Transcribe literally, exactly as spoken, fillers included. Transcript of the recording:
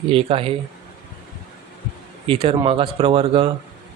एक आहे. इतर मागास प्रवर्ग.